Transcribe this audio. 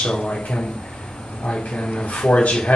So I can forge ahead.